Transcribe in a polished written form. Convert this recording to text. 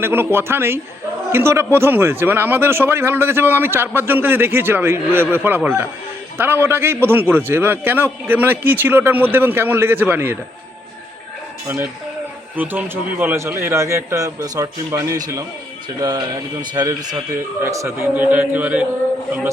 কোনো কথা নেই, কিন্তু ওটা প্রথম হয়েছে। মানে আমাদের সবারই ভালো লেগেছে এবং আমি 4-5 জনকে যে দেখিয়েছিলাম এই ফলাফলটা, তারা ওটাকেই প্রথম করেছে। এবার কেন, মানে কী ছিল ওটার মধ্যে এবং কেমন লেগেছে বানিয়ে এটা? মানে প্রথম ছবি বলা চলে। এর আগে একটা শর্ট ফিল্ম বানিয়েছিলাম, সেটা একজন স্যারের সাথে একসাথে, কিন্তু এটা একেবারে আমরা।